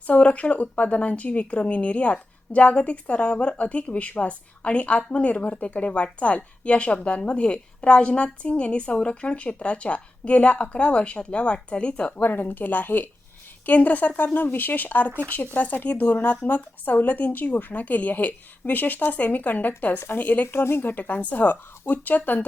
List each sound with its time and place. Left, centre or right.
0.1 s speech: left
12.2 s speech: left
20.5 s speech: left
20.8 s speech: left